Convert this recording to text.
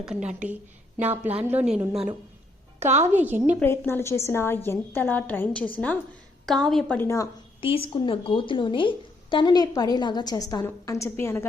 Aunty, నా ప్లాన్లో నేనున్నాను. కావ్య ఎన్ని ప్రయత్నాలు చేసినా, ఎంతలా ట్రైన్ చేసినా కావ్య పడినా తీసుకున్న గోతులోనే తననే పడేలాగా చేస్తాను అని చెప్పి అనగా.